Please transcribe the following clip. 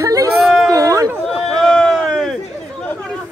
Police school.